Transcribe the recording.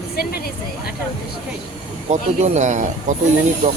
Saint মেরিসে 18 কতজন, কত unit?